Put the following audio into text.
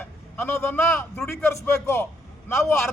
ಅನ್ನೋದನ್ನ ದೃಢೀಕರಿಸಬೇಕು. ನಾವು.